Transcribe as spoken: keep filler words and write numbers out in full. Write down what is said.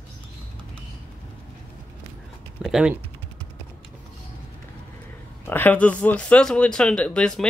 Like, I mean, I have to successfully turned this